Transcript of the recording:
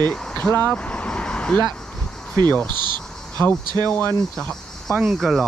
Club Lapithos Hotel and Bungalow.